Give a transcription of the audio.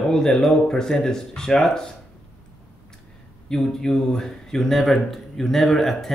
All the low percentage shots, you never attempt.